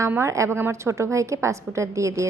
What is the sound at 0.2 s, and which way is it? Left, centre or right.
A woman's voice, right.